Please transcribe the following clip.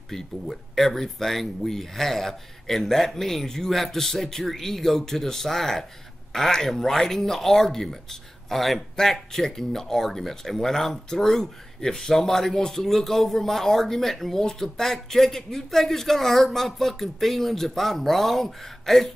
People with everything we have, and that means you have to set your ego to the side. I am writing the arguments. I am fact-checking the arguments. And when I'm through, if somebody wants to look over my argument and wants to fact-check it, you think it's going to hurt my fucking feelings if I'm wrong?